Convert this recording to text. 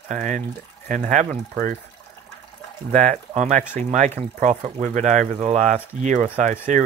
and having proof that I'm actually making profit with it over the last year or so.